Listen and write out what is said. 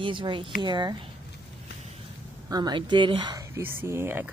These right here, I did, if you see, I